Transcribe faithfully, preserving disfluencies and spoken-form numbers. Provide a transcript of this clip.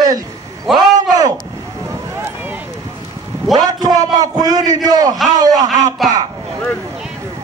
Waongo? Watu wa Makuyuni ndio hawa hapa.